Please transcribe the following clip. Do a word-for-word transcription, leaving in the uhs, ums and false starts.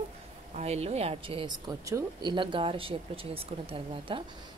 ఆయిల్లో యాడ్ చేసుకోవచ్చు. ఇలా గారె షేప్లో చేసుకున్న తర్వాత.